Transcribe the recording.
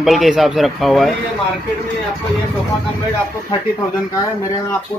के हिसाब से रखा हुआ है। ये मार्केट में आपको ये sofa cum bed आपको 30,000 का है, मेरे यहाँ आपको।